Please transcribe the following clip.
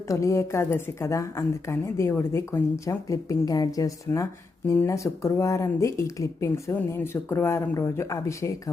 తొలి ఏకాదశి కదా, అందుకని దేవుడిది కొంచెం క్లిప్పింగ్ యాడ్ చేస్తున్నా. నిన్న శుక్రవారంది ఈ క్లిప్పింగ్స్. నేను శుక్రవారం రోజు అభిషేకం.